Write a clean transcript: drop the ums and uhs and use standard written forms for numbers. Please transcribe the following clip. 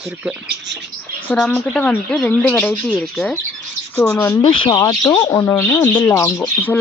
இருக்குது. ஸோ நம்மக்கிட்ட வந்துட்டு ரெண்டு வெரைட்டி இருக்குது. ஸோ ஒன்று வந்து ஷார்ட்டும், ஒன்று ஒன்று வந்து லாங்கும். ஸோ.